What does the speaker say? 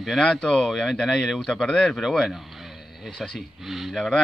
Campeonato, obviamente a nadie le gusta perder, pero bueno, es así. Y la verdad.